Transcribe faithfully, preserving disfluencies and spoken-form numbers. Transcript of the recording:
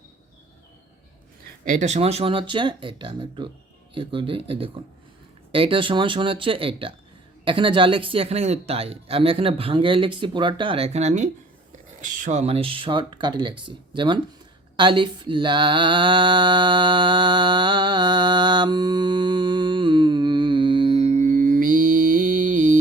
এটা সমান সমান হচ্ছে এটা। আমি একটু ইয়ে করে দিই, এই দেখুন, এইটা সমান সমান হচ্ছে এটা। এখানে যা লিখছি এখানে কিন্তু তাই। আমি এখানে ভাঙ্গে লিখছি পুরাটা, আর এখানে আমি স মানে শর্ট কাটে লিখছি। যেমন আলিফ লাম।